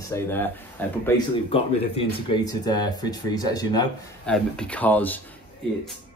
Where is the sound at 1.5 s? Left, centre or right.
Centre.